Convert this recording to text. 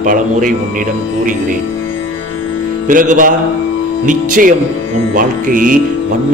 பலமுறை உன்னிடம் கூறுகிறேன். பிறகு வா, நிச்சயம் உன் வாழ்க்கை வண்ண.